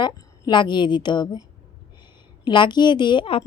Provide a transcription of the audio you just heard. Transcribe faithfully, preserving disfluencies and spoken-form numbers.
লাগিয়ে দিতে হবে। লাগিয়ে দিয়ে।